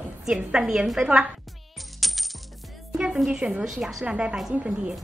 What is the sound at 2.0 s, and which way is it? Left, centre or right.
Coin, centre.